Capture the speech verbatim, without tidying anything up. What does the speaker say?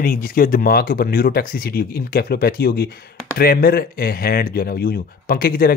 जिसकी वजह दिमाग के ऊपर न्यूरोटॉक्सिसिटी होगी, इनकेफेलोपैथी होगी, ट्रेमर हैंड जो है ना यूँ यूँ पंखे की तरह।